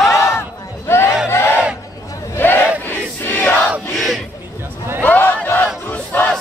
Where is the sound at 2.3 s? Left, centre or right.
Left.